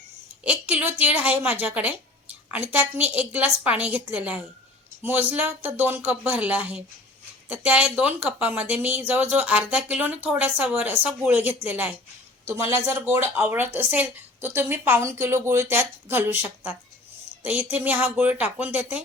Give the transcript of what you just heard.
1 kilo तीळ आहे माझ्याकडे आणि त्यात मी 1 ग्लास पाणी घेतलेलं आहे. मोजलं तर 2 कप भरलं आहे. तर त्या 2 कपामध्ये मी जवळजवळ अर्धा किलोने थोडासा वर असा गूळ घेतलेला आहे. तुम्हाला जर गोड आवडत असेल तर तुम्ही 0.75 किलो गूळ त्यात घालू शकता. तर इथे मी हा गूळ टाकून देते.